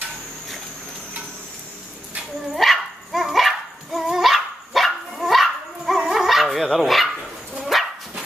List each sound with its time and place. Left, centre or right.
2.5 s dog: centre
6.8 s speech: centre
7.7 s dog: centre